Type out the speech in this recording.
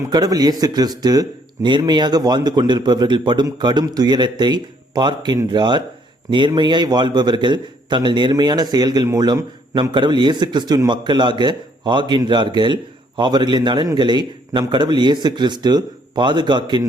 நம் கடவுள் இயேசு கிறிஸ்து நேர்மையாக வாழ்ந்து கொண்டிருப்பவர்கள் படும் கடும் துயரத்தை பார்க்கின்றார். நேர்மையாய் வாழ்பவர்கள் தங்கள் நேர்மையான செயல்கள் மூலம் நம் கடவுள் இயேசு கிறிஸ்துவின் மக்களாக ஆகின்றார்கள். அவர்களின் நலன்களை நம் கடவுள் இயேசு கிறிஸ்து பாதுகாக்கின்றார்.